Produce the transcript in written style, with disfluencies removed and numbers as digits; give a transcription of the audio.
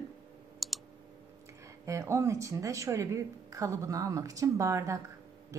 Onun için de şöyle bir kalıbını almak için bardak.